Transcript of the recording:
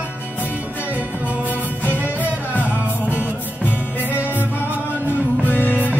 I te tokerau, e manu e.